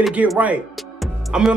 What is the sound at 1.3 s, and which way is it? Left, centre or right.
Speech, right.